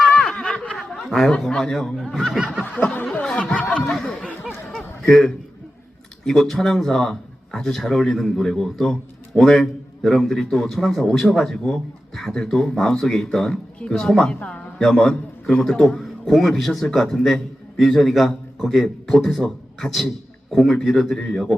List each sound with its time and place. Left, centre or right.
0.3 s snicker: centre
0.7 s snicker: centre
1.4 s speech: centre
2.8 s snicker: left
3.2 s snicker: centre
3.8 s speech: centre
4.7 s a sound: centre
6.2 s a man's voice: centre
14.8 s a man's voice: centre